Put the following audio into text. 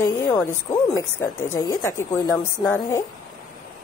जाइए और इसको मिक्स करते जाइए ताकि कोई लम्स ना रहे।